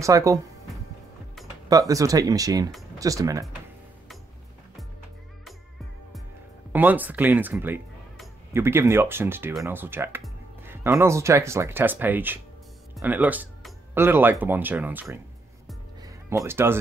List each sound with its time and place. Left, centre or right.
0.0 s speech: centre
1.7 s speech: centre
6.7 s speech: centre
16.0 s music: centre